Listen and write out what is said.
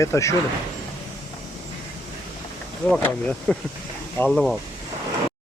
Taşıyor da. Dur bakalım ya. Aldım abi.